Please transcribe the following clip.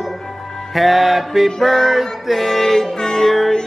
Happy birthday, dear.